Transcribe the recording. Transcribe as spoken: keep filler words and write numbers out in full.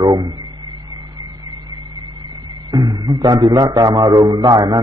มณ์ การที่ละกามารมณ์ได้นั้น